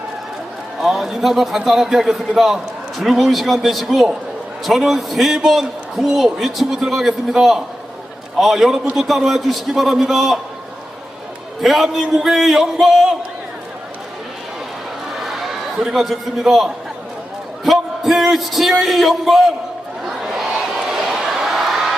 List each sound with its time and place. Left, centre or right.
0.8 s a man's voice: centre
11.6 s a man's voice: centre
15.2 s a man's voice: centre
20.1 s a sound: centre